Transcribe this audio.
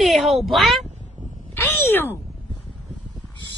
That hoe, boy. Damn.